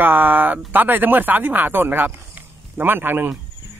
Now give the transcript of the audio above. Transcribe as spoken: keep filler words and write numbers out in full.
ตัดได้ทั้งหมดสามสิบห้าต้นนะครับ น้ำมันถังหนึ่ง